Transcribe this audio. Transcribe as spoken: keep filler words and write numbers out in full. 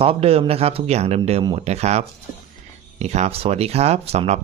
ซอฟต์เดิมนะครับ ทุกอย่างเดิมๆหมดนะครับ นี่ครับ สวัสดีครับสำหรับ